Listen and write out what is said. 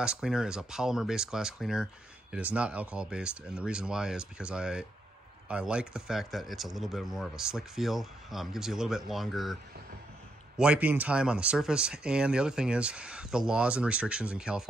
Glass cleaner is a polymer-based glass cleaner. It is not alcohol-based, and the reason why is because I like the fact that it's a little bit more of a slick feel, gives you a little bit longer wiping time on the surface. And the other thing is the laws and restrictions in California.